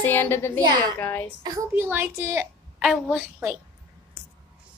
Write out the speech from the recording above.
The end of the video, guys. I hope you liked it. I was wait.